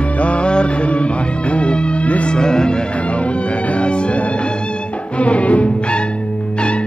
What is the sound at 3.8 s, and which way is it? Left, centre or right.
Music, left.